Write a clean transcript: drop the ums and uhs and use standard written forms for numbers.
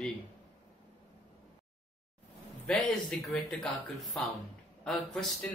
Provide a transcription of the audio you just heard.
Where is the greater Coucal found? A question